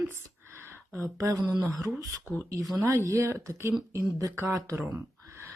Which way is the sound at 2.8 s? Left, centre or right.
Right.